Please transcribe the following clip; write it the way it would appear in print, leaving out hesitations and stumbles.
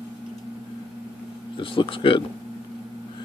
This looks good.